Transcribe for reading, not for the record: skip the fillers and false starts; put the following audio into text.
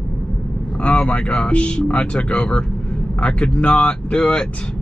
Oh my gosh, I took over. I could not do it.